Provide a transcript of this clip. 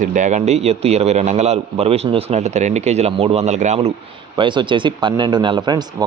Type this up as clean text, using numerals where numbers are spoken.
డేగండి. ఎత్తు 22 అంగళాలు. బరువు విషయం చూసుకున్నట్లయితే 2 కేజీల 300 గ్రాములు. వయసు వచ్చేసి 12 నెలల ఫ్రెండ్స్.